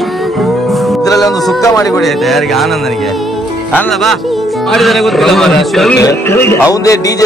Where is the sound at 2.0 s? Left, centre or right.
Centre.